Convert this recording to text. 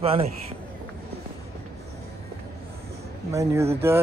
Spanish menu of the day.